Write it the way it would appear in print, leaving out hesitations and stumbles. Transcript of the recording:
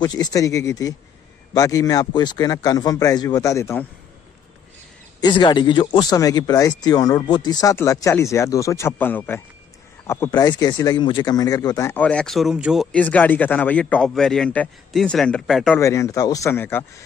कुछ इस तरीके की थी। बाकी मैं आपको इसके ना कंफर्म प्राइस भी बता देता हूँ। इस गाड़ी की जो उस समय की प्राइस थी ऑन रोड वो थी 7,40,256 रुपये। आपको प्राइस कैसी लगी मुझे कमेंट करके बताएं। और एक्स शोरूम जो इस गाड़ी का था ना भाई, ये टॉप वेरिएंट है, 3 cylinder petrol variant था उस समय का।